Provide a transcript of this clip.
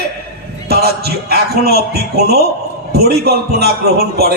তারা এখনো অবধি কোনো পরিকল্পনা গ্রহণ করে।